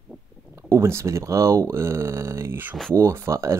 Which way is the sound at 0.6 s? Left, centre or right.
Right.